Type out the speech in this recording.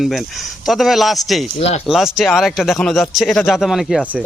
কিনবেন। তবে ভাই লাস্টে আর একটা দেখানো যাচ্ছে, এটা যাতে মানে কি আছে?